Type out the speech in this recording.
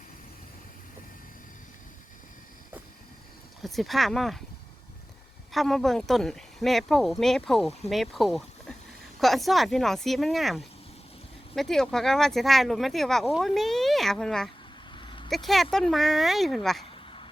ข้อยสิพามาเบิ่งต้นเมโพเมโพเมโพ ก็สอดพี่น้องสีมันงาม แม่ทิวเขาก็ว่าสิถ่ายรูปแม่ทิวว่าโอ้ยแม่เพิ่นว่า ก็แค่ต้นไม้เพิ่นว่า